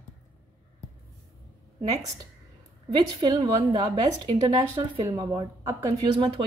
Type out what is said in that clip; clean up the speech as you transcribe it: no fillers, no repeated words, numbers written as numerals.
Next, which film won the best international film award? आप confuse मत।